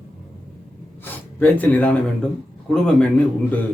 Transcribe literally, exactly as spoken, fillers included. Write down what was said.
பேச்சில் நிதானம் வேண்டும். குடும்ப மேன்மை உண்டு.